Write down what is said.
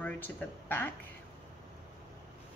To the back.